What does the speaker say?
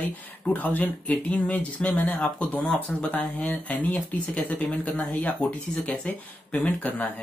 2018 में, जिसमें मैंने आपको दोनों ऑप्शंस बताए हैं, NEFT से कैसे पेमेंट करना है या OTC से कैसे पेमेंट करना है।